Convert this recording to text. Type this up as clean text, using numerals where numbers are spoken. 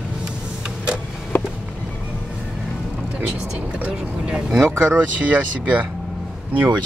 Мы тут частенько тоже гуляли. Ну, короче, я себя не очень.